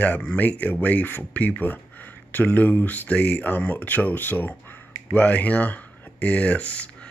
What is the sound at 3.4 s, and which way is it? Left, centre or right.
Speech, left.